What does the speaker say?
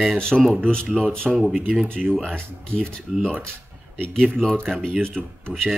Then some of those lots, some will be given to you as gift lots. The gift lot can be used to purchase.